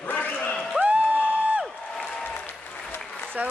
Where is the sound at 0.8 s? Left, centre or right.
Right.